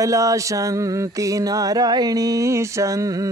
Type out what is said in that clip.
Shanti Narayani.